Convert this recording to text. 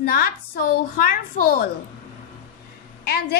Not so harmful. And